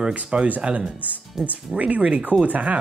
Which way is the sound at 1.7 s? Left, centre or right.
Right.